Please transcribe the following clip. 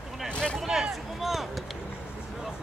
Fais tourner.